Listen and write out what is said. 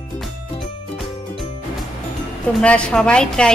তোমরা সবাই ট্রাই।